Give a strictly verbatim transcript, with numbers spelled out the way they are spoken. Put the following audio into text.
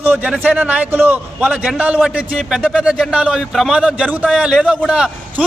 జనసేన నాయకులు వాళ్ళ జెండాలు పట్టించి పెద్ద పెద్ద జెండాలు, అవి ప్రమాదం జరుగుతాయా లేదో కూడా.